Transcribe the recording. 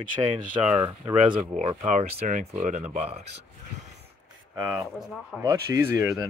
We changed our reservoir power steering fluid in the box. That was not hard. Much easier than